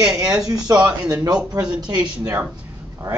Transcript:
And as you saw in the note presentation there, all right.